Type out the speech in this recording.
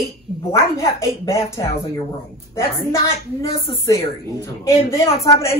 Why do you have 8 bath towels in your room? That's not necessary. And then on top of that,